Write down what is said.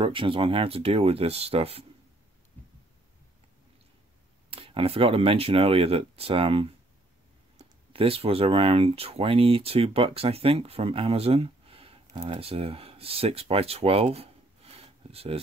Instructions on how to deal with this stuff. And I forgot to mention earlier that this was around 22 bucks, I think, from Amazon. It's a 6x12. It says